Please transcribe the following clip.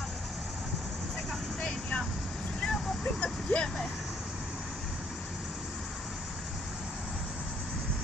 Σε καφετέρια. Σου λέω από πριν κατουριέμαι.